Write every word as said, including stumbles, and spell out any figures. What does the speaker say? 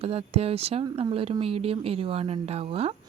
അപ്പോൾ ഇത് അത്യാവശ്യം നമ്മളൊരു മീഡിയം എരിവാണ് ഉണ്ടാവുക.